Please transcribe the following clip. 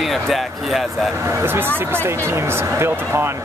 Of Dak, he has that. This Mississippi State team's built upon